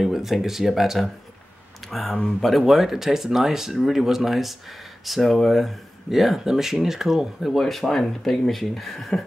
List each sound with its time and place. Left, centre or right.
0.0 s speech: centre